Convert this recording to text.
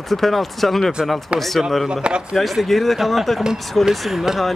Penaltı çalınıyor penaltı pozisyonlarında. Ya işte geride kalan takımın psikolojisi bunlar.